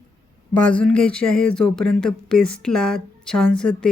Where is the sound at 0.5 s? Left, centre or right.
Centre.